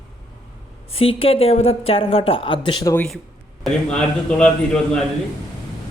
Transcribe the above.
CK Devadath Charankattu അധ്യക്ഷത വഹിക്കും. കാര്യം 1924-ൽ.